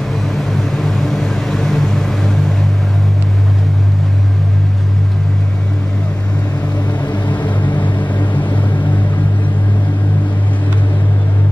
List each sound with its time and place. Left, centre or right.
0.1 s vehicle: centre
7.1 s music: left
7.4 s vehicle: left